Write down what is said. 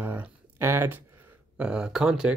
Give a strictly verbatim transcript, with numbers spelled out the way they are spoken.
Add uh, context.